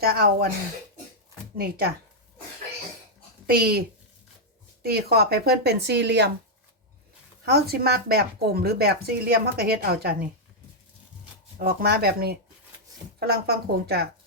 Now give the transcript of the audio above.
จะเอาอัน นี่จ้ะ ตีขอบให้เพื่อนเป็นสี่เหลี่ยม เฮาสิมักแบบกลมหรือแบบสี่เหลี่ยมเฮาก็เฮ็ดเอาจ้ะนี่ ออกมาแบบนี้ ฝรั่งฝั่งโขงจะ